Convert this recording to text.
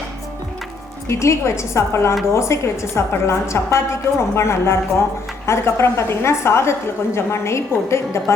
இட்லிக்கு வச்சு சாப்பிட்லாம், தோசைக்கு வச்சு சாப்பிட்லாம், சப்பாத்திக்கும் ரொம்ப நல்லாயிருக்கும். அதுக்கப்புறம் பார்த்திங்கன்னா சாதத்தில் கொஞ்சமாக நெய் போட்டு இந்த